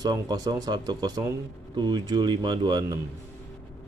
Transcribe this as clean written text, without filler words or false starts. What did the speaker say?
00107526.